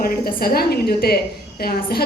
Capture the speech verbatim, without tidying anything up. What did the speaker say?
ಆಡಳಿತ ಸದಾ ನಿಮ್ಮ ಜೊತೆ ಸಹ.